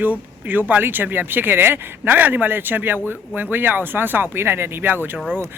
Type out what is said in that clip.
ယူရိုပါလိချန်ပီယံဖြစ်ခဲ့တယ်။နောက်ရာသီမှာလည်းချန်ပီယံဝင်ခွင့်ရအောင်စွမ်းဆောင်ပေးနိုင်တဲ့နည်းပြကိုကျွန်တော်တို့